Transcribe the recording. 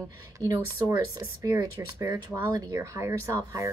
You know, source, spirit, your spirituality, your higher self, higher